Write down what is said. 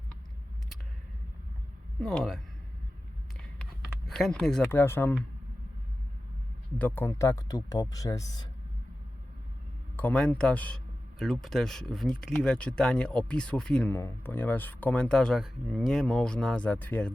No ale chętnych zapraszam do kontaktu poprzez komentarz lub też wnikliwe czytanie opisu filmu, ponieważ w komentarzach nie można zatwierdzać.